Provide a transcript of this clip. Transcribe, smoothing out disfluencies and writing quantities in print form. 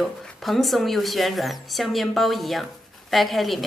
蓬松又暄软，像面包一样。掰开里面。